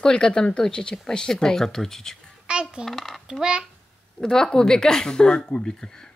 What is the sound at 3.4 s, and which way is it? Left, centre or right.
Speech, centre.